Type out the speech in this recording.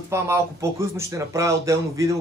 Това малко по-късно ще направя отделно видео.